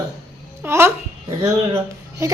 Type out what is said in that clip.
हा. त्याच्यावर. हे.